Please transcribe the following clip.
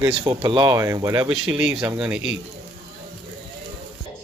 Is for Pilar, and whatever she leaves, I'm gonna eat.